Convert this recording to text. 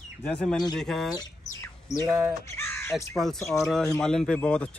जैसे मैंने देखा है, मेरा एक्सपल्स और हिमालयन पे बहुत अच्छा।